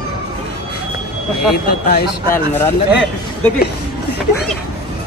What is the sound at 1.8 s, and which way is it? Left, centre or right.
Speech, left.